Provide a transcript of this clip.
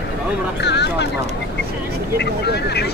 العمر أحسن ان شاء الله.